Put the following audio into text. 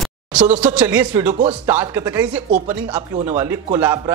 सो दोस्तों चलिए इस वीडियो को स्टार्ट करते हैं। इसे ओपनिंग आपकी होने वाली है कोलैबरा।